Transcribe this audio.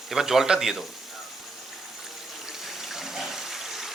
এবার জলটা দিয়ে দেবো।